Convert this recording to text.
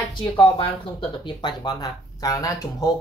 ចព្យាករបានក្នុងទស្សនវិជ្ជាបច្ចុប្បន្នថាកាលណាជំហរ។